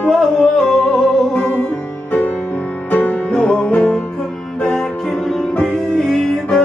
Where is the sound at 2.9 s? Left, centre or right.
Left.